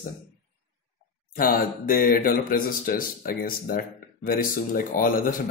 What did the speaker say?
They developed resistance against that very soon, like all other